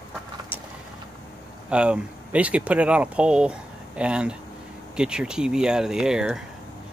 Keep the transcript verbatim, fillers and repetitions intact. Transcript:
Um, basically put it on a pole and get your T V out of the air.